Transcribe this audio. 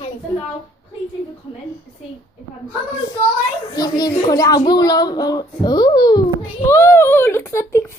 Below. Please leave a comment to see if I'm Hello guys. Please leave a comment. I will love. Oh, look at that big.